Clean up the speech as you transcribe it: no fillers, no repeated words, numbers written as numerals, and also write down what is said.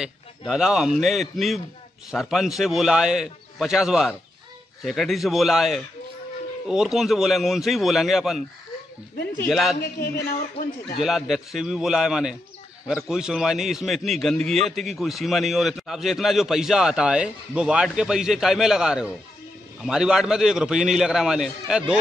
दादा हमने इतनी सरपंच से बोला है 50 बार, सेक्रेटरी से बोला है, और कौन से बोलेंगे, उनसे ही बोलेंगे अपन। जिला अध्यक्ष से भी बोला है माने, मगर कोई सुनवाई नहीं। इसमें इतनी गंदगी है कि कोई सीमा नहीं। और हिसाब से इतना जो पैसा आता है वो वार्ड के पैसे काय में लगा रहे हो? हमारी वार्ड में तो एक रुपये नहीं लग रहा माने। दो।